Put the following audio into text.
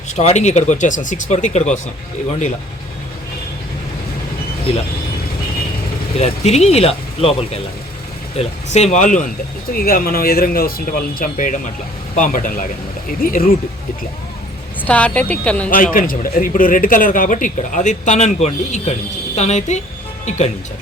Starting ఇక్కడికి వచ్చేస్తాం, 6 పడితే ఇక్కడికి వస్తాం. ఇదిగోండి ఇలా ఇలా ఇలా తిరిగి ఇలా లోపలికి వెళ్ళాలి. ఇలా సేమ్ వాళ్ళు అంతే. సో ఇక మనం ఎదురంగా వస్తుంటే వాళ్ళని చంపేయడం అట్లా పాంపటం లాగా అనమాట. ఇది రూట్ ఇట్లా. స్టార్ట్ అయితే ఇక్కడ నుంచి. ఇక్కడ నుంచి అన్నమాట. ఇప్పుడు రెడ్ కలర్ కాబట్టి ఇక్కడ, అది తను అనుకోండి ఇక్కడ నుంచి, తనైతే ఇక్కడ నుంచి.